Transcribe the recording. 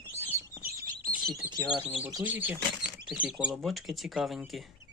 Всі такі гарні бутузики, такі колобочки цікавенькі.